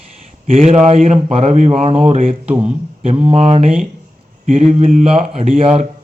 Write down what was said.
பேராயிரம் பரவி வானோ ரேத்தும் பெம்மானைப் பிரிவில்லா அடியார்க்.